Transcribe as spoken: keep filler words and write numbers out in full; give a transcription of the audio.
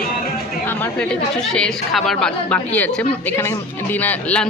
আমার প্লেটে কিছু শেষ খাবার বাকি আছে। এখানে ডিনার লাঞ্চ।